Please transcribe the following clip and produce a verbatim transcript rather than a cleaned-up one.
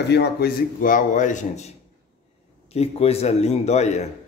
Vi uma coisa igual, olha, gente. Que coisa linda, olha.